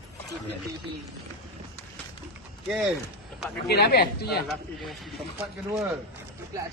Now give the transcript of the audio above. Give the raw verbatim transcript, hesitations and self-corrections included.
Okey. Okey, dah habis. Tu je. Tempat kedua.